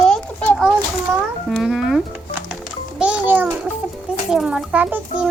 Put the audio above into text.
Bir ozmo, Hı. Bir sürpriz yumurta, bir.